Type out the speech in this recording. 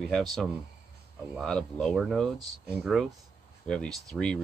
We have a lot of lower nodes in growth. We have these three.